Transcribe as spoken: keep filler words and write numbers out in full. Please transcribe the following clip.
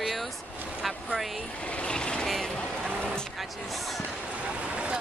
I pray, and um, I just.